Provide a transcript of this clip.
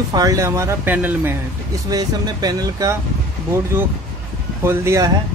Fault है हमारा panel में है, तो इस वजह से हमने पैनल का बोर्ड जो खोल दिया है।